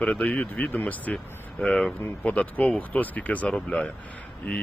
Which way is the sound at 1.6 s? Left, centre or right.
Centre.